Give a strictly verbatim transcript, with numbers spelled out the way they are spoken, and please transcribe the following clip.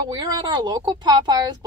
We are at our local Popeyes.